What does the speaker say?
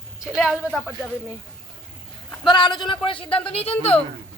ছেলে আসবে, তারপর যাবে মেয়ে। আপনারা আলোচনা করে সিদ্ধান্ত নিয়েছেন তো?